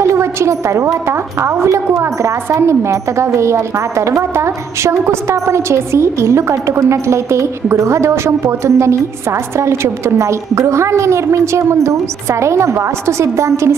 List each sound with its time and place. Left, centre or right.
0.0 s a woman's voice: right